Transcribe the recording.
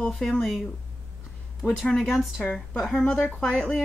Whole family would turn against her, but her mother quietly